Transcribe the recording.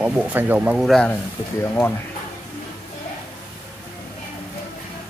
Có bộ phanh dầu Magura này cực kỳ là ngon này.